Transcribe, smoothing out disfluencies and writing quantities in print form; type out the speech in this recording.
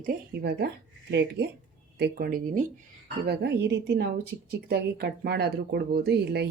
ಇವಾಗ ಪ್ಲೇಟ್ಗೆ ತೆಕ್ಕೊಂಡಿದ್ದೀನಿ. ಇವಾಗ ಈ ರೀತಿ ನಾವು ಚಿಕ್ಕ ಚಿಕ್ಕದಾಗಿ ಕಟ್ ಮಾಡಾದರೂ ಕೊಡ್ಬೋದು, ಇಲ್ಲ.